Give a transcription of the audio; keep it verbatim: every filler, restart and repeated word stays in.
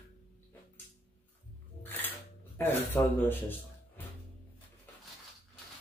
That is so delicious.